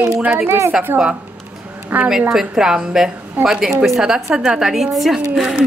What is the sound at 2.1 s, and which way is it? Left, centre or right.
Speech, centre.